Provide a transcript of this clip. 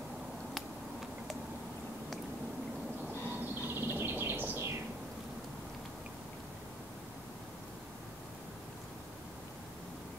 (no speech)